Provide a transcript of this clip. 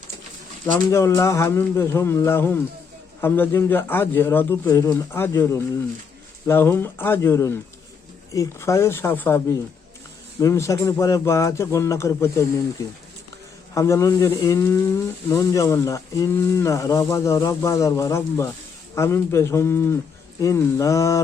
লাম জবর লা, হামিম পেশ হুম, লাহুম। হামজা জিম জা আজ, রদু পেশ রুন, আজরুন, লাহুম আজরুন। ইকফায়ে সাফাবি। মিম সাকিন পরে বা আছে, গণ্যা করে পড়তে হবে মিমকে। হামজা নুন জের ইন, নুন যেমন না, ইন্না, রবা রব্বা দরবা রব্বা, হামিম পেশ হুম, ইন্না।